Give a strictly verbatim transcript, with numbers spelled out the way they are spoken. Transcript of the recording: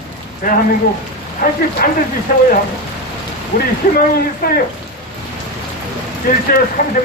대한민국 다시 반드시 세워야 합니다. 우리 희망이 있어요. 일제 삼십.